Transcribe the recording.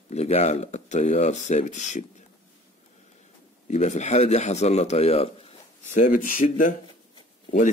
لجعل التيار ثابت الشدة. يبقى في الحالة دي حصلنا تيار ثابت الشدة.